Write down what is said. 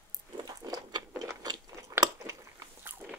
(no speech)